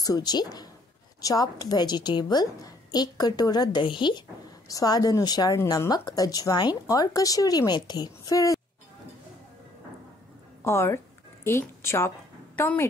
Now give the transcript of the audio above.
सूजी, chopped vegetable, एक कटोरा दही, स्वाद अनुसार नमक, अजवाइन और कसूरी मेथी, फिर और एक चॉप्ड टोमेटो।